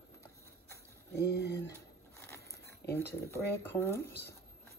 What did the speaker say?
Then into the breadcrumbs.